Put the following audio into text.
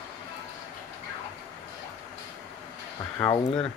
ប្រហោងទេណា។